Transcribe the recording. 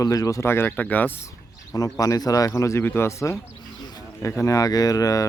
40 বছর আগের একটা গাছ, কোনো পানি ছাড়া এখনও জীবিত আছে। এখানে আগের।